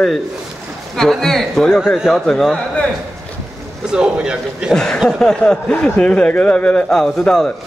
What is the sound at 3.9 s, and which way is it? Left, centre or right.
Speech, centre.